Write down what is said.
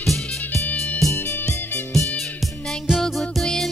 နိုင်ကိုကိုတွင်။